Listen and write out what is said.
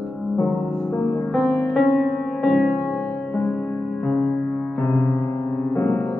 (no speech)